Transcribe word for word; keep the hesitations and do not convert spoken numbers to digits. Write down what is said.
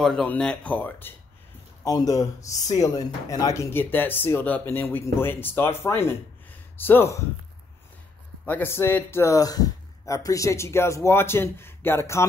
Started on that part, on the ceiling, and I can get that sealed up, and then we can go ahead and start framing. So, like I said, uh, I appreciate you guys watching. Got a comment.